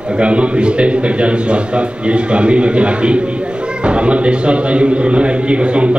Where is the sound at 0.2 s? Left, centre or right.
Right.